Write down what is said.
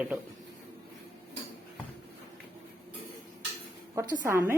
ഇട്ടു. കുറച്ച് സമയം.